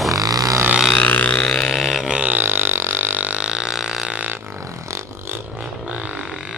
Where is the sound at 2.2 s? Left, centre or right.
Right.